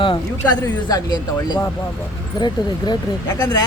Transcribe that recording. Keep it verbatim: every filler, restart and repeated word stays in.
ಇವಕ್ಕಾದ್ರೂ use ಆಗ್ಲಿ ಅಂತ ಒಳ್ಳೆ. ಬಾ ಬಾ ಬಾ, ಗ್ರೇಟ್ ರೀ, ಗ್ರೇಟ್ ರೀ. ಯಾಕಂದ್ರೆ.